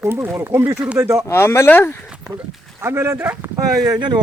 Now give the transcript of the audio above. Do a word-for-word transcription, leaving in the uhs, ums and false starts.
ಕೊಂಬು ಒಂದು ಕೊಂಬು ಇಷ್ಟು ಇದ್ದೋ. ಆಮೇಲೆ? ಆಮೇಲೆ ಅಂದ್ರೆ ಆ, ಇನ್ನೇನು.